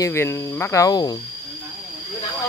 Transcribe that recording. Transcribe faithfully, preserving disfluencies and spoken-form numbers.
Như miền Bắc đâu.